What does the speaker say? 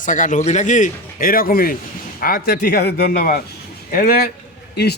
রাস্তাঘাট হবে নাকি এরকমই? আচ্ছা ঠিক আছে, ধন্যবাদ। এলে।